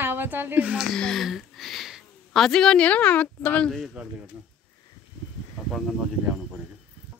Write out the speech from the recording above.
हावा चल्यो। हजुर गर्ने हो र मामा तपाईँ? गर्दै गर्नु, अपाङ्ग नजिक ल्याउनु पऱ्यो।